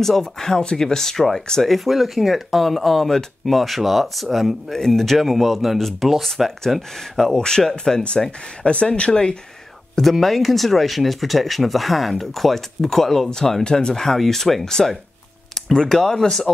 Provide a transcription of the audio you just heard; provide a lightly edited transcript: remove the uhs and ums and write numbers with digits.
Of how to give a strike. So if we're looking at unarmored martial arts, in the German world known as Blossfechten or shirt fencing, essentially the main consideration is protection of the hand quite a lot of the time in terms of how you swing. So regardless